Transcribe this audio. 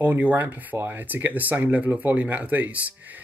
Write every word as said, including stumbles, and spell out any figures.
on your amplifier to get the same level of volume out of these.